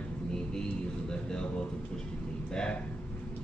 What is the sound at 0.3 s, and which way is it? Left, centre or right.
Vehicle, centre.